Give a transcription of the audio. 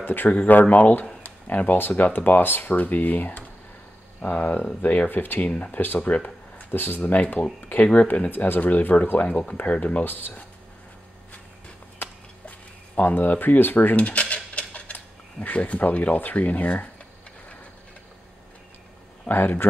The trigger guard modeled, and I've also got the boss for the AR-15 pistol grip. This is the Magpul K-grip, and it has a really vertical angle compared to most. On the previous version, actually I can probably get all three in here. I had a